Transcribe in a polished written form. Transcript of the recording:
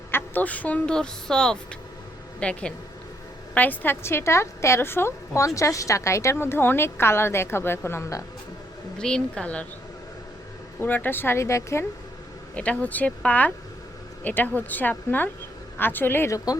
এত সুন্দর সফট, দেখেন। প্রাইস থাকছে এটার 1350 টাকা। এটার মধ্যে অনেক কালার দেখাবো এখন আমরা। গ্রিন কালার, পুরাটা শাড়ি দেখেন। এটা হচ্ছে পাড়, এটা হচ্ছে আপনার আঁচলে এরকম।